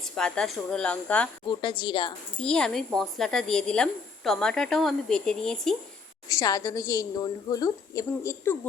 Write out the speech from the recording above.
পাতা, শুকনো লঙ্কা, গোটা জিরা দিয়ে আমি মশলাটা দিয়ে দিলাম। টমাটোটাও আমি বেটে নিয়েছি। স্বাদ অনুযায়ী নুন, হলুদ এবং একটু।